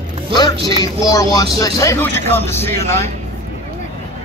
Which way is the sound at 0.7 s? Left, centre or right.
Centre.